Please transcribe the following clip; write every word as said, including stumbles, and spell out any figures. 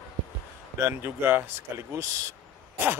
Dan juga sekaligus.